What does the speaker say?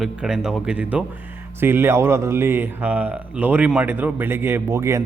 ಕಡೆಯಿಂದ ಹೋಗಿದ್ದಿದ್ದು. ಸೊ ಇಲ್ಲಿ ಅವರು ಅದರಲ್ಲಿ ಲೋರಿ ಮಾಡಿದರು ಬೆಳಿಗ್ಗೆ ಭೋಗಿ ಅಂತ.